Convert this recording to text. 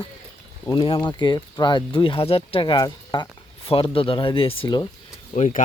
উনি আমাকে প্রায় 2000 টাকার ফর্দ ধরাই দিয়েছিল ওই।